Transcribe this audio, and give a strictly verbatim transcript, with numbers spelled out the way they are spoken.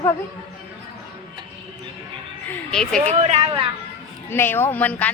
ભાભી કે છે કે નહીં હો, મન કાન.